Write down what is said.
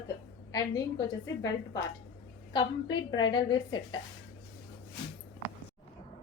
And దీనికి వచ్చేసి belt part, complete bridal wear set.